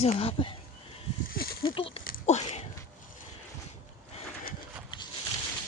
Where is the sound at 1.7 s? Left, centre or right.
Left.